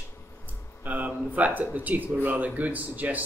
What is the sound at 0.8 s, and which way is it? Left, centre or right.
Speech, right.